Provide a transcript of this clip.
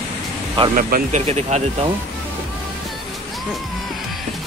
और मैं बंद करके दिखा देता हूँ।